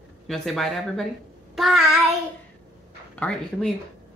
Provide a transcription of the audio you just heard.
You want to say bye to everybody? Bye. All right, you can leave.